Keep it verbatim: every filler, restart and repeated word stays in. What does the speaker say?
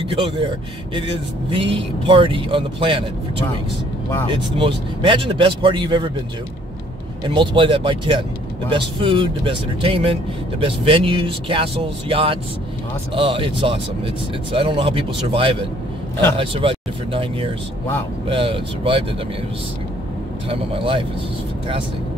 Go there. It is the party on the planet for two Wow. weeks. Wow. It's the most, imagine the best party you've ever been to and multiply that by ten. The Wow. best food, the best entertainment, the best venues, castles, yachts. Awesome. Uh, it's awesome. It's, it's. I don't know how people survive it. Uh, I survived it for nine years. Wow. Uh, survived it. I mean, it was the time of my life. It was fantastic.